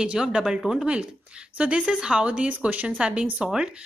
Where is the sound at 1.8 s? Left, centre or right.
Centre; by 2.8 s right.